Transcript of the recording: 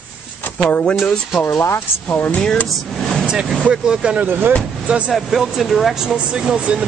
Power windows, power locks, power mirrors. Take a quick look under the hood. It does have built-in directional signals in the